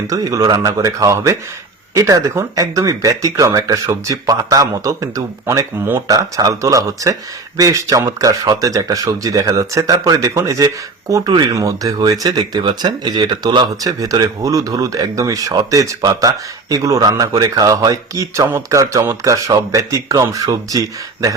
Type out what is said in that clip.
কিন্তু এগুলো রান্না করে খাওয়া হবে। এটা দেখুন একদমই ব্যতিক্রম একটা সবজি, পাতা মতো কিন্তু অনেক মোটা, ছাল তোলা হচ্ছে, বেশ চমৎকার সতেজ একটা সবজি দেখা যাচ্ছে। তারপরে দেখুন এই যে কটুরির মধ্যে হয়েছে, দেখতে পাচ্ছেন এই যে এটা তোলা হচ্ছে, ভেতরে হলুদ হলুদ একদমই সতেজ পাতা, এগুলো রান্না করে খাওয়া হয়। কি চমৎকার চমৎকার সব ব্যতিক্রম সবজি দেখা।